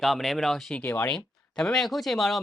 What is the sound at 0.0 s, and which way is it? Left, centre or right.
Speech, centre.